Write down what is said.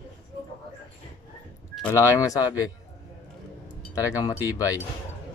Wala kayong masabi. Talagang matibay.